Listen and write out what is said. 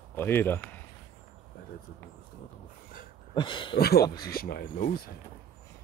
Oh, hey, da. Alter, jetzt ist was da drauf. Oh, was ist denn da los?